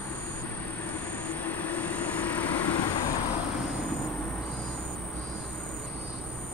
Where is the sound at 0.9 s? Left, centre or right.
Left.